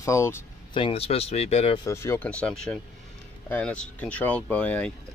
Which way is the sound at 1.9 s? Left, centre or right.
Centre.